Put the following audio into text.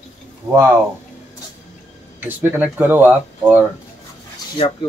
वाह, इस पे कनेक्ट करो आप और ये आपके।